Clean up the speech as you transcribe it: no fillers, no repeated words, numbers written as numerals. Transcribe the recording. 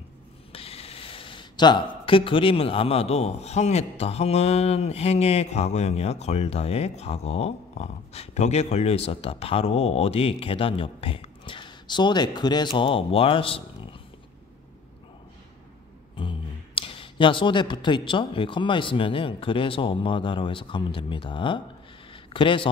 자, 그 그림은 아마도 hung했다. hung은 hang의 과거형이야. 걸다의 과거. 벽에 걸려 있었다. 바로 어디? 계단 옆에. So that 그래서 뭐 할 수, 그냥 so that 붙어 있죠? 여기 컴마 있으면은 그래서 엄마다라고 해석하면 됩니다. 그래서.